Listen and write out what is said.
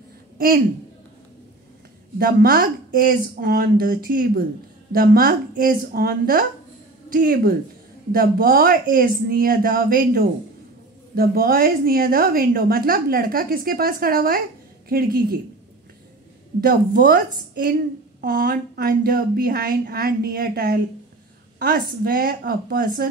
In. The mug is on the table. The mug is on the table. The boy is near the window. The boy is near the window. मतलब लड़का किसके पास खड़ा हुआ है? खिड़की के। The words in, on, under, behind and near tell us where a person.